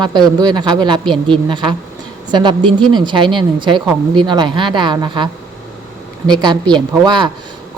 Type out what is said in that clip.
มาเติมด้วยนะคะ เวลาเปลี่ยนดินนะคะ สำหรับดินที่หนึ่งใช้เนี่ยหนึ่งใช้ของดินอร่อย5ดาวนะคะ ในการเปลี่ยนเพราะว่า